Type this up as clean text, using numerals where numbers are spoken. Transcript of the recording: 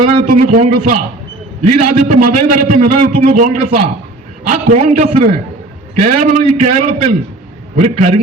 നിലനിർത്തുന്ന കോൺഗ്രസാ. ഈ രാജ്യത്ത് മതേതരത്വം നിലനിർത്തുന്ന കോൺഗ്രസാ. ആ കോൺഗ്രസിന് കേവലം ഈ കേരളത്തിൽ ഒരു.